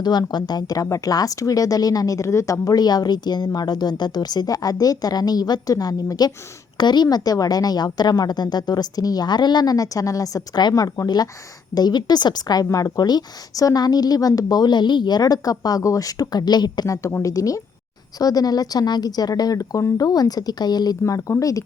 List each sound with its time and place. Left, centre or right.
0.0 s a woman's voice: left
6.7 s a woman's voice: left
21.0 s a woman's voice: left